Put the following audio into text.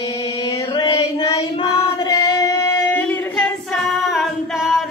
Reina y Madre, Virgen Santa.